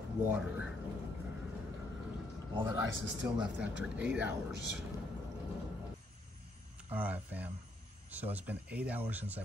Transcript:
Water. All that ice is still left after 8 hours. All right, fam. So it's been 8 hours since I